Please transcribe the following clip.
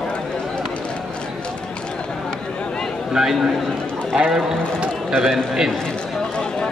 9 out, 7 in.